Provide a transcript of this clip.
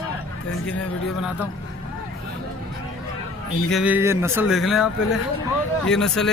तो इनकी मैं वीडियो बनाता हूँ। इनके भी ये नस्ल देख लें आप पहले, ये नस्ल।